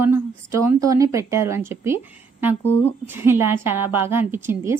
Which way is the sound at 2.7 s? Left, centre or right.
Left.